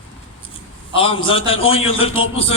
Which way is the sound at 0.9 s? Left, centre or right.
Centre.